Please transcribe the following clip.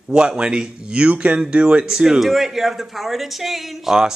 What, Wendy? You can do it too. You can do it. You have the power to change. Awesome.